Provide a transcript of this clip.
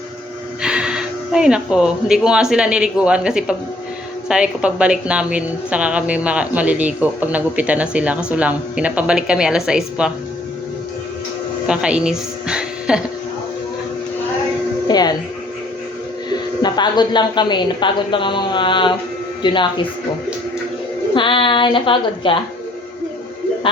Ay nako, hindi ko nga sila niliguan kasi pag sabi ko pagbalik namin, saka kami maliligo pag nagupitan na sila. Kaso lang, pinapabalik kami alas 6 pa. Kakainis. Ayan. Napagod lang kami. Napagod lang ang mga Junakis ko. Hi! Napagod ka?